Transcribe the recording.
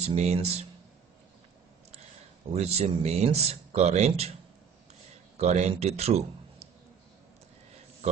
Which means current through.